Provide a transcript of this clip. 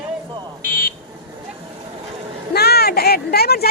না, ড্রাইভার।